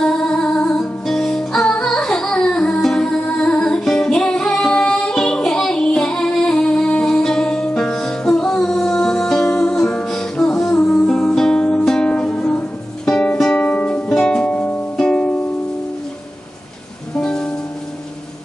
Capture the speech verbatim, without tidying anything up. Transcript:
Oh, yeah, yeah, yeah. Ooh, ooh.